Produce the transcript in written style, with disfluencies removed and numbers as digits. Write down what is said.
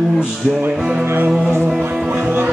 Down.